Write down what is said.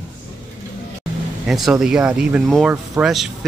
And so they got even more fresh